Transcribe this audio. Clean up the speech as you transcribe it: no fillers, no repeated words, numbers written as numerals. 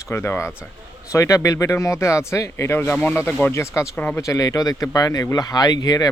করে দেওয়া আছে। সো এটা বেলভেটের মধ্যে আছে, এটাও জামাতে গর্জিয়াস কাজ করা হবে, চাইলে এটাও দেখতে পারেন। এগুলো হাই ঘের।